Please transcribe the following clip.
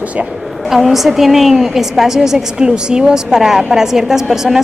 Social. Aún se tienen espacios exclusivos para ciertas personas.